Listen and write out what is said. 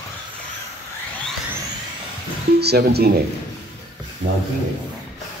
17-8. 19-8.